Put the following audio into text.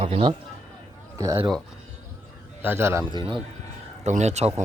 ဟုတ်ပြီနော်။ကဲအဲ့တော့ရကြလားမသိဘူးနော်။36ခွန်။